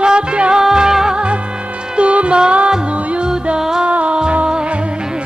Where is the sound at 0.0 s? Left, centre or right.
Right.